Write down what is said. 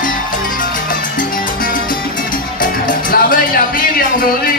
La bella Miriam Rodríguez.